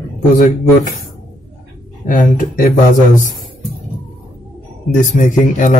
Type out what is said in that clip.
Project boat and a Bajaj. This making a.